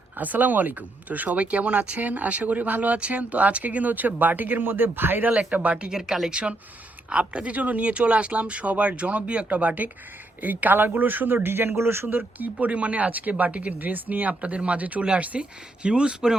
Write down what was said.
আসসালামু আলাইকুম। তো সবাই কেমন আছেন? আশা করি ভালো আছেন। তো আজকে কিন্তু হচ্ছে বাটিকের মধ্যে ভাইরাল একটা বাটিকের কালেকশন আপনাদের জন্য নিয়ে চলে আসলাম, সবার জনপ্রিয় একটা বাটিক। এই কালারগুলো সুন্দর, ডিজাইনগুলো সুন্দর। কি পরিমাণে আজকে বাটিকের ড্রেস নিয়ে আপনাদের মাঝে চলে আসছি, হিউজ পরিমাণ।